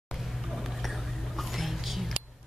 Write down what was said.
Thank you.